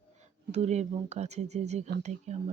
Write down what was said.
দূরে এবং কাছে যে যেখান থেকে আমার।